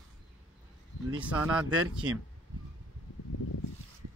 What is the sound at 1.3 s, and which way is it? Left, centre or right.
Speech, centre.